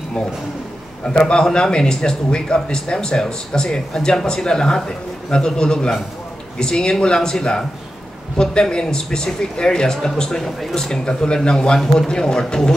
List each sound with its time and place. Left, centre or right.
1.0 s a man's voice: left